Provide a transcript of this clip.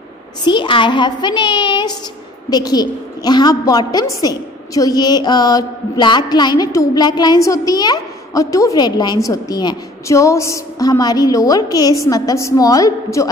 See, I have finished. देखिए यहाँ bottom से जो ये ब्लैक लाइन है, to black lines होती हैं और to red lines होती हैं। जो हमारी लोअर केस मतलब स्मॉल जो।